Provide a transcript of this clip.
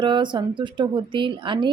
संतुष्ट होतील आणि.